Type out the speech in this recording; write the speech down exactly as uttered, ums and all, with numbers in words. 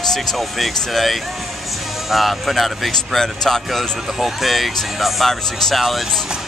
Six whole pigs today. Uh, putting out a big spread of tacos with the whole pigs and about five or six salads.